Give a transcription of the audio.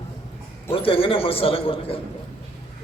അവൾക്ക് എങ്ങനെ നമ്മൾ സ്ഥലം കൊടുക്കുക?